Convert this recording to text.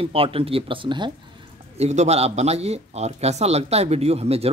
Important ये प्रश्न है, एक दो बार आप बनाइए और कैसा लगता है वीडियो हमें जरूर।